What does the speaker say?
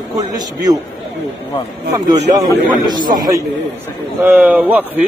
كلش bio، الحمد لله، وكلش صحي. واقفين.